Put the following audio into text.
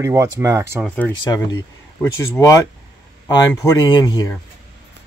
Watts max on a 3070, which is what I'm putting in here.